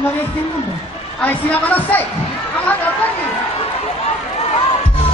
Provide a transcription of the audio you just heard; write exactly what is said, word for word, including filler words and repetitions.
No voy a decir el nombre. A ver si la conocéis. Vamos a ver.